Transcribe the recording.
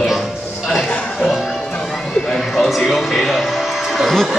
唉，好啊，唉，當自己屋企啦。